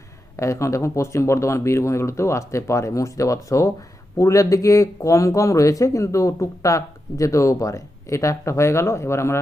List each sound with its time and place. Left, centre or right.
0.3 s speech: left